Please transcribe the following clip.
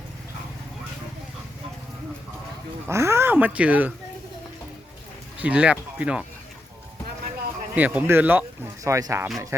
ว้าวมาเจอ พินแลบพี่น้อง เนี่ยผมเดินเลาะซอย3เนี่ย